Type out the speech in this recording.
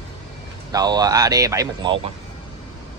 Đầu AD711.